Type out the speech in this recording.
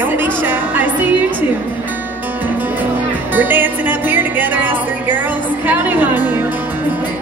Don't be shy. I see you too. We're dancing up here together, us three girls. I'm counting on you.